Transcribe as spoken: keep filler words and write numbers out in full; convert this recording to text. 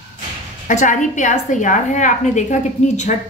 अचारी प्याज तैयार है। आपने देखा कितनी झट।